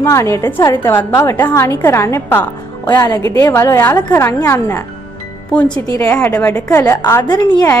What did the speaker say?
මානයට චරිතවත් බවට හානි කරන්න එපා. ඔයාලගේ දේවල් ඔයාලා කරන් යන්න. පුංචි තිරය හැඩවැඩ කළ ආදරණීය.